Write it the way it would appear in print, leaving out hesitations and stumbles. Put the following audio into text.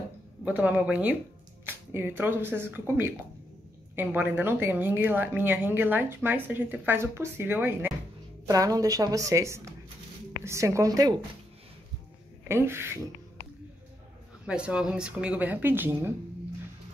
Vou tomar meu banhinho e trouxe vocês aqui comigo. Embora ainda não tenha minha ring light, mas a gente faz o possível aí, né? Pra não deixar vocês sem conteúdo. Enfim. Vai ser um arrume-se comigo bem rapidinho.